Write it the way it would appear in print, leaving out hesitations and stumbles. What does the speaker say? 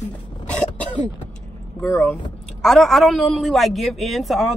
Girl, I don't normally like give in to all